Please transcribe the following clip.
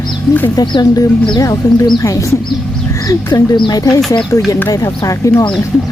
มีตั้งแต่เครื่องดื่มก็เลยเอาเครื่องดื่มให้ เครื่องดื่มไหมไทยแช่ตู้เย็นไว้ถ้าฝากพี่น้อง